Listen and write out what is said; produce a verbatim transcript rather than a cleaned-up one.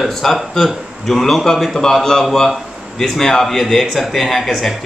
सख्त जुमलों का भी तबादला हुआ, जिसमें आप ये देख सकते हैं कि सेक्रेटरी।